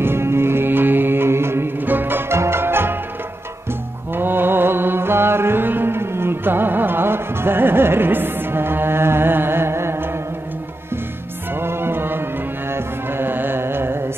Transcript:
Kollarında versen son nefes.